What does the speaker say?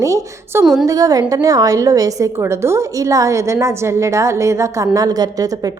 So ముందుగా వెంటనే ఆయిల్లో వేసేయకూడదు. ఇలా ఏదైనా జల్లెడ లేదా కన్నాలు గరిటెతో.